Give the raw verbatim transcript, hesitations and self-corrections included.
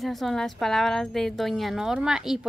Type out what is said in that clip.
Esas son las palabras de doña Norma y pues.